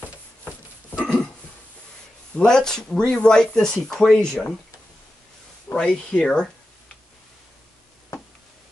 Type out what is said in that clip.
Let's rewrite this equation right here.